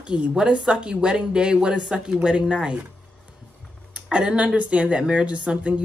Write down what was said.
What a sucky wedding day. What a sucky wedding night. I didn't understand that marriage is something you